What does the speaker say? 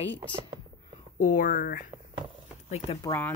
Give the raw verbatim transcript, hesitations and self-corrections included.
Or like the bronze.